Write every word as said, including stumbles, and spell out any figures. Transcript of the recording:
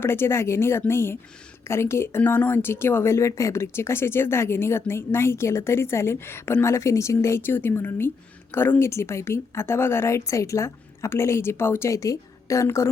कपड्याचे धागे निघत नाही आहे, कारण की नॉन वनचे किंवा वेल्वेट फॅब्रिकचे कशाचेच धागे निघत नाही. नाही केलं तरी चालेल, पण मला फिनिशिंग द्यायची होती म्हणून मी करून घेतली पायपिंग. आता बघा, राईट साईडला आपल्याला हे जे पाऊच आहे ते टर्न करून.